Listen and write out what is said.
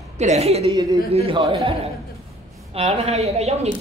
Cái để đi đi đi, đi hồi hết rồi. Nó hay vậy đó, giống như.